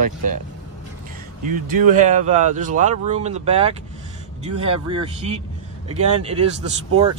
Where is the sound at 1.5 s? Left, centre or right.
Right.